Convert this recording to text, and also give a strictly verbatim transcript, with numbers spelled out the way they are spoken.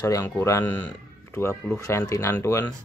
Yang ukuran dua puluh sentinan itu kan.